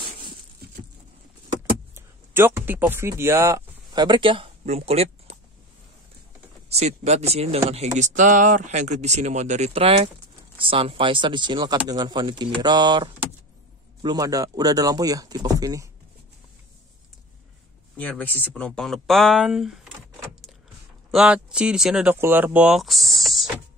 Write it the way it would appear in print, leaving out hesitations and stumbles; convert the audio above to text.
Jok tipe V dia fabric ya, belum kulit. Seat belt di sini dengan Hegistar, hand grip di sini mau dari track, sun visor di sini lengkap dengan vanity mirror. Belum ada, udah ada lampu ya tipe V ini. Ini airbag sisi penumpang depan. Laci di sini ada cooler box.